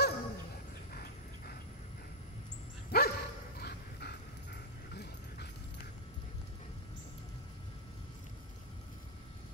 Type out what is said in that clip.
(no speech)